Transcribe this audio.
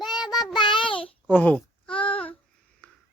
मेरा बाबा है। ओहो। हाँ।